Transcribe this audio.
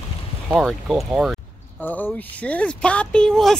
Hard, go hard. Oh shit, Poppy, what's